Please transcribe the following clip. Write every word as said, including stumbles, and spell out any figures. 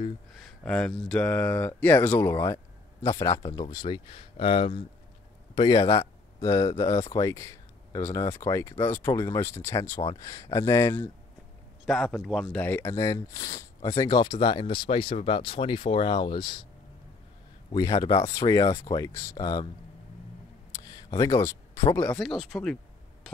And uh, yeah, it was all alright. Nothing happened, obviously. Um, but yeah, that the the earthquake. There was an earthquake. That was probably the most intense one. And then that happened one day. And then I think after that, in the space of about twenty-four hours, we had about three earthquakes. Um, I think I was probably, I think I was probably.